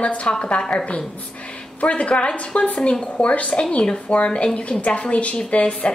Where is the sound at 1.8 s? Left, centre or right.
Left.